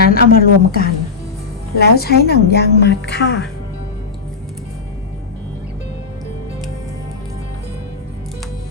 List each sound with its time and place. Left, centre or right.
0.1 s a woman's voice: left